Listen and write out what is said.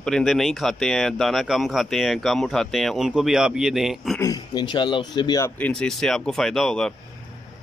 परिंदे नहीं खाते हैं, दाना कम खाते हैं, कम उठाते हैं, उनको भी आप ये दें, इंशाअल्लाह उससे भी आप इससे आपको फ़ायदा होगा।